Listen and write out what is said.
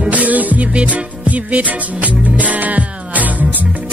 We'll give it to you now.